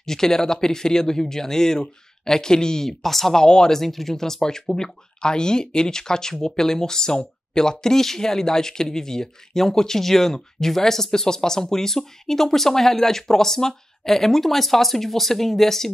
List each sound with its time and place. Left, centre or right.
0.0 s speech: centre
3.4 s speech: centre
3.8 s speech: centre